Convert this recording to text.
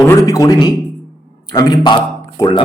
অনুলিপি করিনি, আমি পাঠ করলাম।